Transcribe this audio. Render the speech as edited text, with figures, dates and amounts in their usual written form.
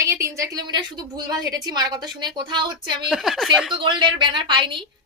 গিয়ে 3-4 কিলোমিটার শুধু ভুলভাল হেঁটেছি মার কথা শুনে, কোথাও হচ্ছে আমি সেনকো গোল্ডের ব্যানার পাইনি।